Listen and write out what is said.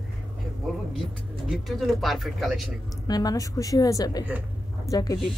হ্যাঁ, বলবো গিফটের জন্য পারফেক্ট কালেকশন এগুলো। মানে মানুষ খুশি হয়ে যাবে। হ্যাঁ। যাকে দিবে।